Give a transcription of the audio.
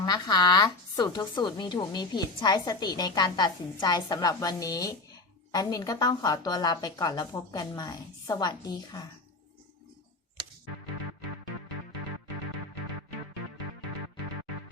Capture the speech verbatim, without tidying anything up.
นะคะ สูตรทุกสูตรมีถูกมีผิดใช้สติในการตัดสินใจสำหรับวันนี้ แอดมินก็ต้องขอตัวลาไปก่อนแล้วพบกันใหม่ สวัสดีค่ะ